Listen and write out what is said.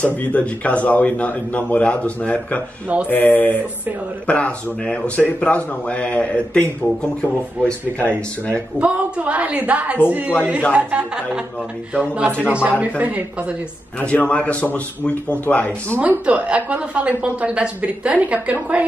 Vida de casal e namorados na época. Nossa Senhora. Prazo, né? Ou seja, prazo não, é tempo. Como que eu vou explicar isso, né? Pontualidade! Pontualidade, tá aí o nome. Então, na Nossa, gente, eu me Dinamarca, ferrei por causa disso. Na Dinamarca somos muito pontuais. Muito. Quando eu falo em pontualidade britânica, é porque eu não conheço.